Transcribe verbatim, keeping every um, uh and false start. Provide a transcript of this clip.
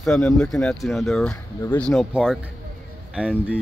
Family, I'm looking at you know the, the original park and the